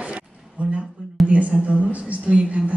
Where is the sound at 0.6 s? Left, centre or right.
Right.